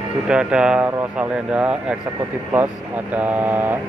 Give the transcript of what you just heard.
Sudah ada Rosalinda Eksekutif Plus, ada